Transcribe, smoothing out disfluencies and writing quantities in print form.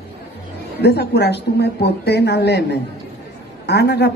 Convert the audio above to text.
Δεν θα κουραστούμε ποτέ να λέμε. Αν αγαπάμε.